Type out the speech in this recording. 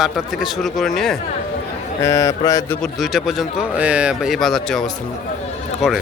8টার থেকে শুরু করে নিয়ে প্রায় দুপুর 2টা পর্যন্ত এই বাজারটি অবস্থান করে।